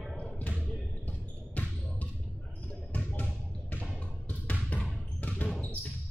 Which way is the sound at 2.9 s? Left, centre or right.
Left.